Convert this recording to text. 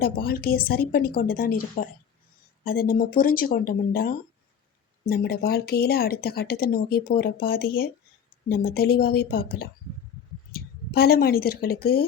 வாழ்க்கையை சரி பண்ணி கொண்டு தான் இருப்பார். அதை நம்ம புரிஞ்சு கொண்டோம்னா நம்மளோட வாழ்க்கையில் அடுத்த கட்டத்தை நோக்கி போகிற பாதையை நம்ம தெளிவாகவே பார்க்கலாம். பல மனிதர்களுக்கு.